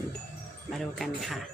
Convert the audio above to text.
มาดูกันค่ะ